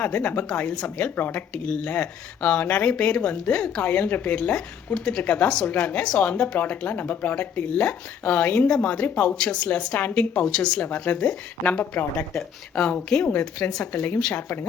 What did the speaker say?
அது நம்ம காயல் சமையல் ப்ராடக்ட் இல்லை. நிறைய பேர் வந்து காயல்ன்ற பேரில் கொடுத்துட்ருக்கதா சொல்கிறாங்க. ஸோ அந்த ப்ராடக்ட்லாம் நம்ம ப்ராடக்ட் இல்லை. இந்த மாதிரி பவுச்சஸில், ஸ்டாண்டிங் பவுச்சஸில் வர்றது நம்ம ப்ராடக்ட். ஓகே, உங்கள் ஃப்ரெண்ட்ஸ் சர்க்கிள்லையும் ஷேர் பண்ணுங்கள்.